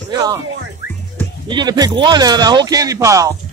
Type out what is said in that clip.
Yeah. You get to pick one out of that whole candy pile.